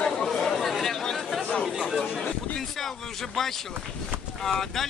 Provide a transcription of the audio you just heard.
Потенціал ви вже бачили. А далі.